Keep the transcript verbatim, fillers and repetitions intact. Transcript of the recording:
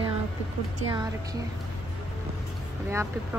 यहाँ पे कुर्तियाँ आ रखी हैं और यहाँ पे।